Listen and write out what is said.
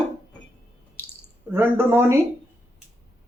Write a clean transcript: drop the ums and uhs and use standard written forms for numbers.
2 నోని.